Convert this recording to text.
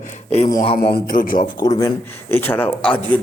এই মহামন্ত্র জপ করবেন। এছাড়াও আজকের